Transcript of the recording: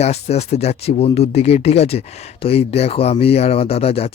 আস্তে আস্তে যাচ্ছি বন্ধুর দিকে, ঠিক আছে। তো এই দেখো আমি আর আমার দাদা যাচ্ছি।